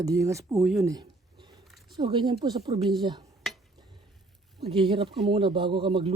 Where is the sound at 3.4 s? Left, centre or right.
Centre.